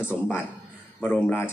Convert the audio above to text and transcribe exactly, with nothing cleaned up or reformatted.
สมบัติบรมราช